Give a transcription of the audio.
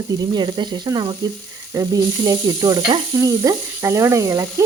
തിരുമ്മിയെടുത്ത ശേഷം നമുക്ക് ബീൻസിലേക്ക് ഇട്ട് കൊടുക്കാം. ഇനി ഇത് നല്ലോണം ഇളക്കി.